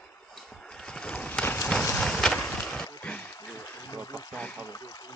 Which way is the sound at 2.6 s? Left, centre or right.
Centre.